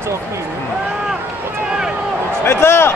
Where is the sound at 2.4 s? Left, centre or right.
Left.